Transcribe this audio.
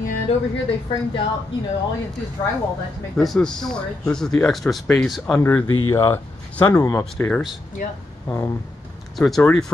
And over here they framed out, you know, all you have to do is drywall that to make that storage. This is the extra space under the sunroom upstairs. Yep. So it's already